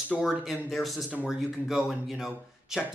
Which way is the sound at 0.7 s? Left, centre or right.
Centre.